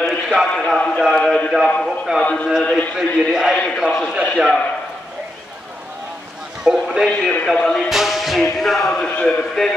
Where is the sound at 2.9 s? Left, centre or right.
Centre.